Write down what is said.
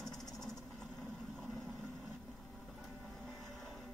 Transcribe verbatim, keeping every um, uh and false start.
(no speech)